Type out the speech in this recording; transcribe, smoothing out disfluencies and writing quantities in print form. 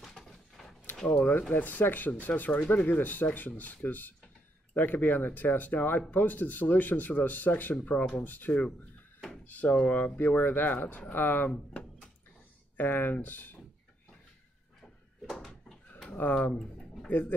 Oh, that's sections. That's right. We better do the sections because that could be on the test. Now, I posted solutions for those section problems too, so be aware of that.